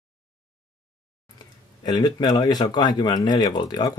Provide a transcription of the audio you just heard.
Eli nyt meillä on iso 24 voltin akku.